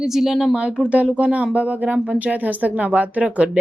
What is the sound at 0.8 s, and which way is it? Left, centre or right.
Speech, right.